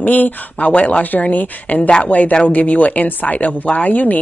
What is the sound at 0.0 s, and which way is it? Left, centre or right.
Speech, left.